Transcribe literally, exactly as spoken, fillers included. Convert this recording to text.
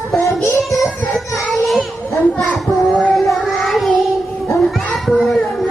Begitu sekali empat puluh hari, empat puluh.